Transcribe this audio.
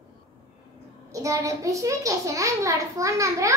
இதோட ஸ்பெசிஃபிகேஷனை எங்களோட ஃபோன் நம்பரும்.